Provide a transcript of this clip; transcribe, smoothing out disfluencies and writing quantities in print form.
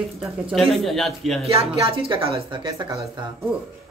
क्या जांच किया है? क्या क्या चीज का कागज था, कैसा कागज था? वो।